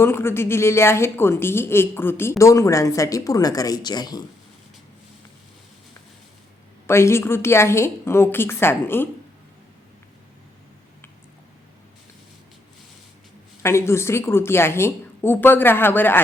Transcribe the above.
दोन कृती दिलेल्या आहेत, कोणतीही एक कृती 2 गुणांसाठी पूर्ण करायची आहे. पहिली कृती आहे मौखिक साधने आणि दुसरी कृती आहे उपग्रहावर.